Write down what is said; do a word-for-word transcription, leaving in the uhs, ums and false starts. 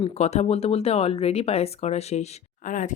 কথা বলতে বলতে অলরেডি পায়েস করা শেষ। আর আজকে।